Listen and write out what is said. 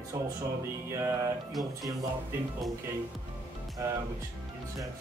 It's also the Yoti Unlock dimple key, which inserts